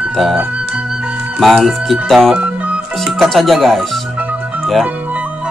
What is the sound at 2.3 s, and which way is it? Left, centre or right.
Music, right.